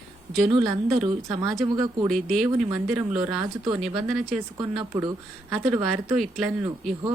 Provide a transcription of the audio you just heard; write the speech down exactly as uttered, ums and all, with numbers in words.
జనులందరూ సమాజముగా కూడి దేవుని మందిరంలో రాజుతో నిబంధన చేసుకొన్నప్పుడు అతడు వారితో ఇట్లనెను. యెహోవా.